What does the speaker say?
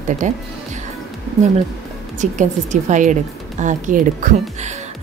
എടുത്തിട്ട് നമ്മൾ ചിക്കൻ 65 ആക്കി എടുക്കും.